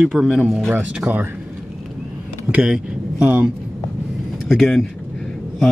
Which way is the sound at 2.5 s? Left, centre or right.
Centre.